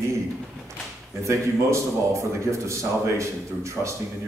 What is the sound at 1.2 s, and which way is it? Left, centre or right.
A man's voice, right.